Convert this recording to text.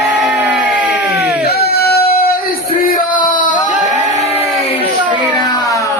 Jai Sriram. Jai Sriram.